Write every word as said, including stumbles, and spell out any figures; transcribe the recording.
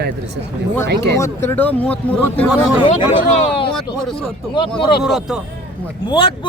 ಮೂವತ್ತೆರಡು, ಮೂವತ್ತ್ಮೂರು, ಮೂವತ್ತ್ಮೂರು, ಮೂವತ್ತ್ಮೂರು. ಮೂವತ್ತ್ಮೂರು.